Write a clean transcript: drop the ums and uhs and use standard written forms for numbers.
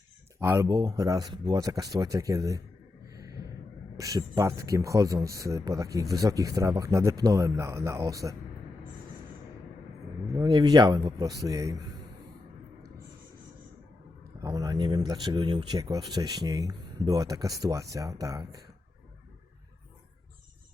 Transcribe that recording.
Albo raz była taka sytuacja, kiedy przypadkiem chodząc po takich wysokich trawach nadepnąłem na osę. No nie widziałem po prostu jej. A ona nie wiem dlaczego nie uciekła wcześniej. Była taka sytuacja, tak.